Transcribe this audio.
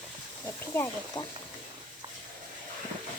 네, 필요하겠죠?